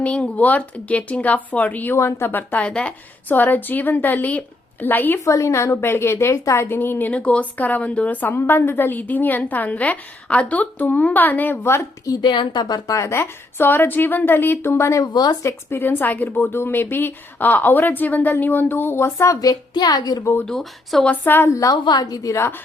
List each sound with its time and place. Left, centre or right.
0.0 s a woman's voice: left
2.0 s a woman's voice: left
2.6 s speech: centre
3.2 s a woman's voice: left
5.2 s a woman's voice: left
6.7 s a woman's voice: left
7.1 s a woman's voice: left
11.6 s a woman's voice: left
12.1 s a woman's voice: left
12.9 s a woman's voice: left
15.4 s a woman's voice: left
20.4 s speech: centre
21.2 s a woman's voice: left
21.5 s a woman's voice: left